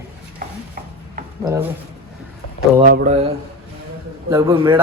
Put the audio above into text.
બરાબર. તો હવે આપણે લગભગ મેળા.